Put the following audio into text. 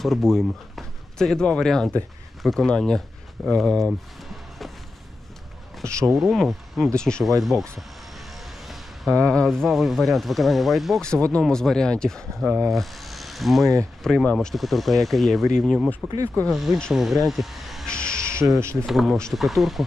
Фарбуємо. Це є два варіанти виконання шоуруму, ну, точніше, вайтбоксу. Два варіанти виконання вайтбоксу. В одному з варіантів ми приймаємо штукатурку, яка є, вирівнюємо шпаклівкою, в іншому варіанті шліфуємо штукатурку.